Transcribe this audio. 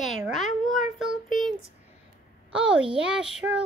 Right, War Philippines? Oh yeah, sure.